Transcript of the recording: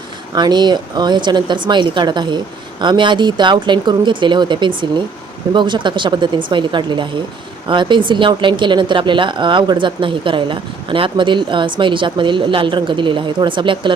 आणि ह्याच्यानंतर स्माइली काढत आहे. मी आधी इथं आउटलाईन करून घेतलेल्या होत्या पेन्सिलनी. तुम्ही बघू शकता कशा पद्धतीने स्माइली काढलेली आहे. पेन्सिलने आउटलाईन केल्यानंतर आपल्याला अवघड जात नाही करायला. आणि आतमधील स्माइलीच्या आतमधील लाल रंग दिलेला आहे, थोडासा ब्लॅक कलर.